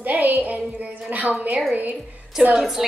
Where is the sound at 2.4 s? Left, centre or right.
Centre.